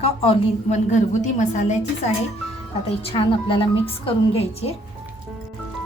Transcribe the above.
All in one घरगुती मसाल्याचीच आहे. आता ही छान आपल्याला मिक्स करून घ्यायची आहे.